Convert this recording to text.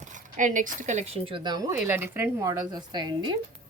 And next collection చూద్దాము. ఇలా different models వస్తాయండి.